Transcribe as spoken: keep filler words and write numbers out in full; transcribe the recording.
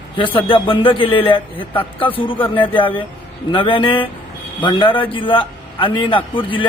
हे सध्या बंद केलेले आहेत, हे तात्काळ सुरू करण्यात यावे. नव्याने भंडारा जिल्हा आणि नागपूर जिल्ह्या.